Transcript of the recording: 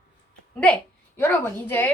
네, 여러분 이제.